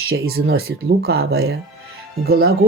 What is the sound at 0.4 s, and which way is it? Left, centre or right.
Speech, right.